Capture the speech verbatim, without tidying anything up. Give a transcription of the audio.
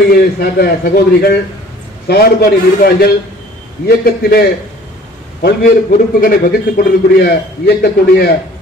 சார்ந்த சகோதரிகள், சார்பணி நிர்வாகிகள், இயக்கத்திலே பல்வேறு பொறுப்புகளை வகித்துக் கொண்டிருக்கக்கூடிய இயக்கத்துடைய.